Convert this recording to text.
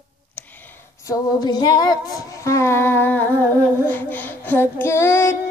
So let's have a good